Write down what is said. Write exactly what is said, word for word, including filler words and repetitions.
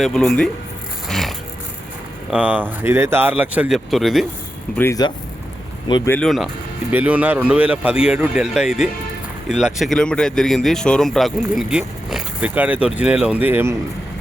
Available ఉంది. ఆ, ఇదైతే ఆరు లక్షలు చెప్తుర్రు ఇది బ్రీజా. ఇంకో బెలూనా. ఈ బెలూనా రెండు వేల పదిహేడు డెల్టా ఇది. ఇది లక్ష కిలోమీటర్ అయితే తిరిగింది. షోరూమ్ ట్రాక్ ఉంది దీనికి. రికార్డ్ అయితే ఒరిజినల్ ఉంది. ఏం.